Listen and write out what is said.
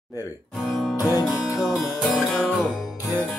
Maybe. Can you come on home? Can